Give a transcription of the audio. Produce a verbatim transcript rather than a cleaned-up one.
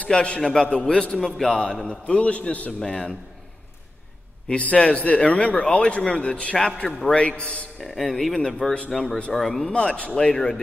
Discussion about the wisdom of God and the foolishness of man, he says that, and remember, always remember the chapter breaks and even the verse numbers are a much later addition.